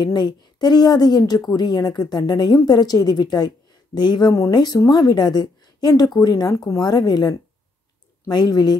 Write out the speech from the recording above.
என்னை தெரியாது என்று கூறி எனக்கு தண்டனையும் பெறச் செய்து விட்டாய். தெய்வம் உன்னை சும்மா விடாது என்று கூறினான் குமாரவேலன். மயில்விழி.